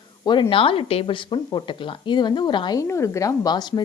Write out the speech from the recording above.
ஒரு 4 table spoon போட்டுக்கலாம். இது வந்து ஒரு 500 கிராம் பாஸ்மதி.